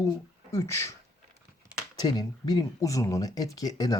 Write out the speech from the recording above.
Bu 3 telin birim uzunluğuna etki eden